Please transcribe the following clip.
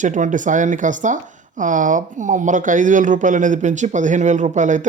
ఇచ్చేటువంటి సాయాన్ని కాస్త మరొక 5,000 రూపాయలు అనేది పెంచి 15,000 రూపాయలు అయితే.